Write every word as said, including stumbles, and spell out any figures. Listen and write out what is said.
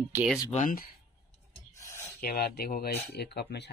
Gas बंद। उसके बाद देखो गाइस एक कप में।